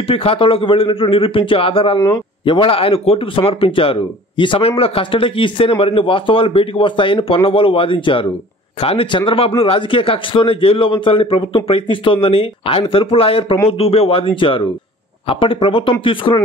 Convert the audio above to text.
ఖాతాలోకి వెళ్లినట్లు నిరూపించే ఆధారాలను ఇవాళ ఆయన కోర్టుకు సమర్పించారు. ఈ సమయంలో కస్టడీకి ఇస్తేనే మరిన్ని వాస్తవాలు బయటకు వస్తాయని పొన్నవోలు వాదించారు. కానీ చంద్రబాబును రాజకీయ కక్షతోనే జైల్లో ఉంచాలని ప్రభుత్వం ప్రయత్నిస్తోందని ఆయన తరపు లాయర్ ప్రమోద్ దూబే వాదించారు. అప్పటి ప్రభుత్వం తీసుకున్న